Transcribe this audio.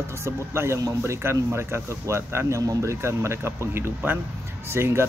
Tersebutlah yang memberikan mereka kekuatan, yang memberikan mereka penghidupan, sehingga.